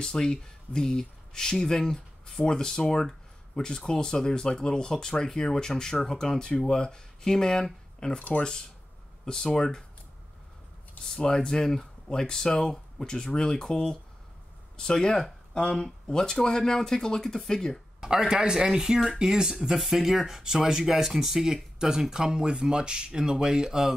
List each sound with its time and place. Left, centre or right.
0.0 s speech: centre
8.2 s speech: left
9.2 s speech: centre
11.1 s speech: centre
18.0 s speech: centre